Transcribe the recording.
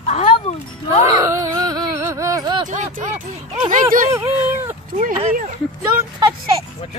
I have a Do it, do it, do it. Can I do it? Do it, hurry up. Don't touch it.